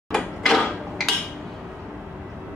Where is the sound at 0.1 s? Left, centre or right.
Centre.